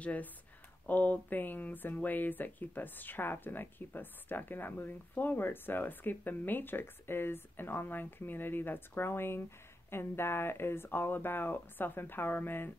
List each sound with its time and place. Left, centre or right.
0.0 s speech: left